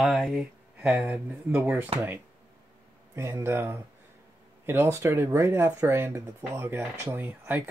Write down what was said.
I had the worst night. And it all started right after I ended the vlog, actually.